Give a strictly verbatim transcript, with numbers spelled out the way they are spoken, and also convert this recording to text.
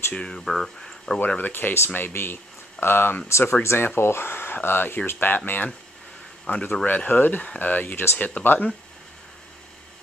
YouTube or, or whatever the case may be. Um, so for example, uh, here's Batman under the Red Hood. Uh, you just hit the button.